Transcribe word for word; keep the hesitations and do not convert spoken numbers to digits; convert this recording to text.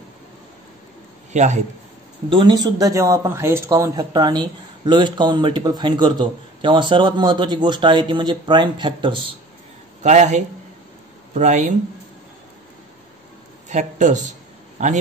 हे आहेत. दोन्हीसुद्धा जेव्हा आपण highest common factor आणि lowest common multiple find करतो, तेव्हा सर्वात महत्त्वाची गोष्ट आहे ती म्हणजे प्राईम फॅक्टर्स. काय आहे? Prime factors. आणि.